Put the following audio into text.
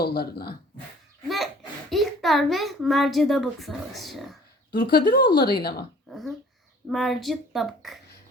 Oğullarına. Ve ilk darbe Mercidabık Savaşı. Dulkadiroğullarıyla mı? Hı. Mercidabık.